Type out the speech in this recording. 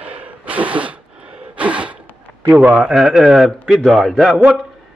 Пила, педаль, да, вот.